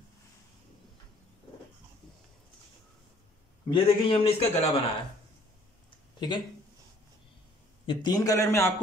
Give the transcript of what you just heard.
ये देखिए, ये हमने इसका गला बनाया है, ठीक है। ये तीन कलर में आपको।